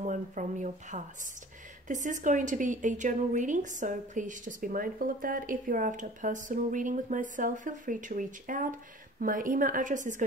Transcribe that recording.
Someone from your past. This is going to be a general reading, so please just be mindful of that. If you're after a personal reading with myself, feel free to reach out. My email address is going